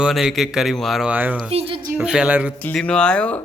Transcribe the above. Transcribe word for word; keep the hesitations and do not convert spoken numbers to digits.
અને એક એક કરી મારો આવ્યો. પેલા રૂતલીનો આવ્યો.